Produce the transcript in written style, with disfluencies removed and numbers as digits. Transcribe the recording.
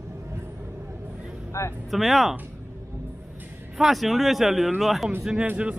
哎，怎么样？发型略显凌乱。我们今天其实。